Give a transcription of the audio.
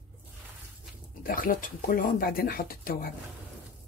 بدي اخلطهم كلهم بعدين أحط التوابل.